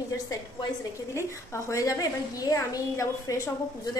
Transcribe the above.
নিজের set wise রেখে দিলেই হয়ে যাবে। এবার গিয়ে আমি যাবো, ফ্রেশ হবো, পুজো।